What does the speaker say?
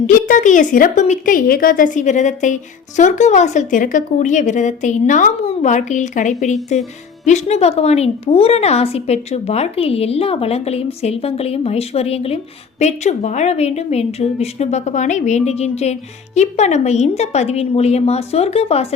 இத்தகைய சிறப்புமிக்க ஏகாதசி விரதத்தை, சொர்க்கவாசல் திறக்கக்கூடிய விரதத்தை நாமும் வாழ்க்கையில் கடைபிடித்து விஷ்ணு பகவானின் பூரண ஆசி பெற்று வாழ்க்கையில் எல்லா வளங்களையும் செல்வங்களையும் ஐஸ்வர்யங்களையும் பெற்று வாழ வேண்டும் என்று விஷ்ணு பகவானை வேண்டுகின்றேன். இப்போ நம்ம இந்த பதிவின் மூலியமா சொர்க்க வாசல்